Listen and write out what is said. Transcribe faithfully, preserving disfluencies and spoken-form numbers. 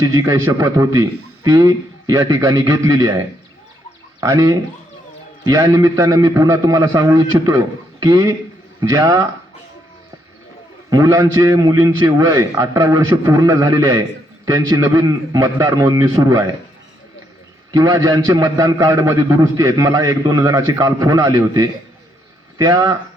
जी काही शपथ होती ती या ठिकाणी घेतलेली आहे. आणि या निमित्तानं मी पुन्हा तुम्हाला सांगू इच्छितो की ज्या मुलांचे, मुलींचे वय अठरा वर्ष पूर्ण झालेले आहे, त्यांची नवीन मतदार नोंदणी सुरू आहे किंवा ज्यांचे मतदान कार्डमध्ये दुरुस्ती आहेत, मला एक दोन जणांचे काल फोन आले होते, त्या.